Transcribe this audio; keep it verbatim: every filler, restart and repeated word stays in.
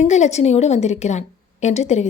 சிங்க லட்சணையோடு வந்திருக்கிறான் என்று தெரிவித்தார்.